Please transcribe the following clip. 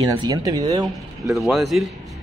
Y en el siguiente video les voy a decir.